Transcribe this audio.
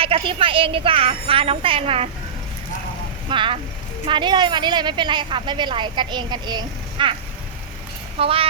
กระซิบมาเองดีกว่า มาน้องแตนมา มาได้เลยมาได้เลยไม่เป็นไรค่ะไม่เป็นไรกันเองกันเองอ่ะ เพราะว่า